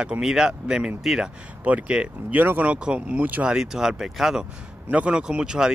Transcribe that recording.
Comida de mentira, porque yo no conozco muchos adictos al pescado, no conozco muchos adictos.